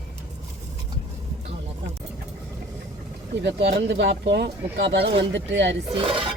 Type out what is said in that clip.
அவ்வளோதான். இப்போ திறந்து பார்ப்போம். முக்கால் பதம் வந்துட்டு அரிசி.